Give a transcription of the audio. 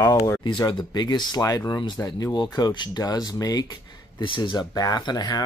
These are the biggest slide rooms that Newell Coach does make. This is a bath and a half.